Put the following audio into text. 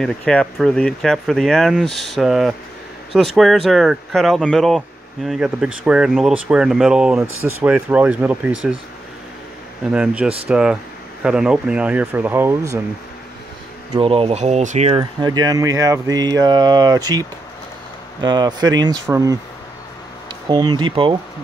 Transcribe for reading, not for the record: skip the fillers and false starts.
Made a cap for the ends. So the squares are cut out in the middle. You know, you got the big square and the little square in the middle, and it's this way through all these middle pieces. And then just cut an opening out here for the hose and drilled all the holes here. Again, we have the cheap fittings from Home Depot.